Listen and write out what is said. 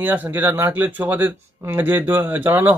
নিয়ে আসেন, যেটা নারকেলের ছোবাদের যে জ্বালানো।